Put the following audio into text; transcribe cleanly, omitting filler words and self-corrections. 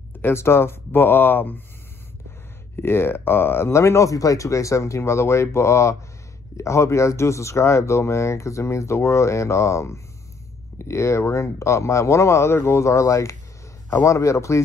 And stuff. But yeah, let me know if you play 2K17, by the way. But I hope you guys do subscribe though, man, because it means the world. And yeah, we're gonna one of my other goals are like I want to be able to please.